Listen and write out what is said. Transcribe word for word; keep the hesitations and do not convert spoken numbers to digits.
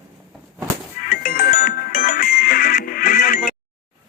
এই যে দেখেন। প্রিমিয়াম।